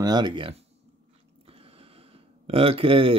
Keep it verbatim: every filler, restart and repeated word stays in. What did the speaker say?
That again. Okay.